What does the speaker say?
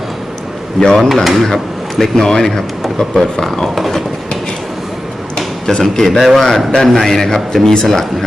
ย้อนหลังนะครับ เล็กน้อยนะครับ แล้วก็เปิดฝาออกครับ จะสังเกตได้ว่าด้านในนะครับ จะมีสลักนะครั